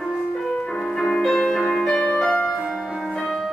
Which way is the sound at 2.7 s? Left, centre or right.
Centre.